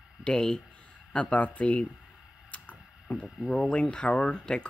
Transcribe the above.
Day about the rolling power.